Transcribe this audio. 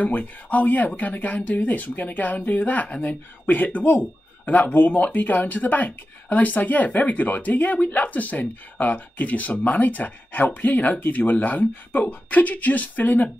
Don't we? Oh yeah, we're going to go and do this, we're going to go and do that. And then we hit the wall. And that wall might be going to the bank. And they say, yeah, very good idea. Yeah, we'd love to give you some money to help you, you know, give you a loan. But could you just fill in a